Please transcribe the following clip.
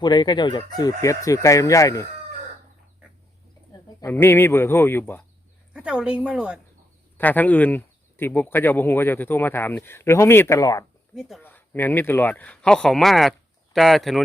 ผู้ใดก็เจ้าอยากซื้อเป็ดซื้อไก่น้ำย่ายนี่ มันมีเบอร์โทรอยู่บ่ เขาเจ้าลิงมาโหลด ถ้าทางอื่นที่บ่เขาเจ้าบ่ฮู้เขาเจ้าจะโทรมาถามนี่หรือเขามีตลอด มีตลอด แม่นมีตลอดเฮาเข้ามาแต่ถนน